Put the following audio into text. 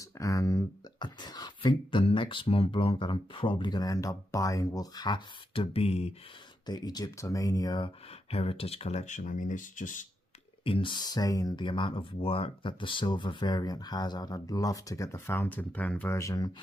And I think the next Montblanc that I'm probably going to end up buying will have to be the Egyptomania Heritage Collection. I mean, it's just insane the amount of work that the silver variant has, and I'd love to get the fountain pen version.